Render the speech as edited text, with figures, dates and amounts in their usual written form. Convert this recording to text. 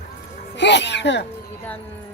Gidan.